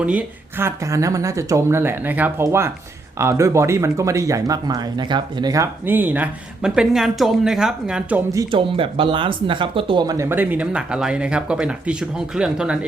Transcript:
นี้คาดการณ์นะมันน่าจะจมนั่นแหละนะครับ เพราะว่าด้วย body มันก็ไม่ได้ใหญ่มากมายนะครับ เห็นไหมครับ นี่นะ มันเป็นงานจมนะครับ งานจมที่จมแบบ balance นะครับ ก็ตัวมันเนี่ยไม่ได้มีน้ำหนักอะไรนะครับ ก็ไปหนักที่ชุดห้องเครื่องเท่านั้นเอง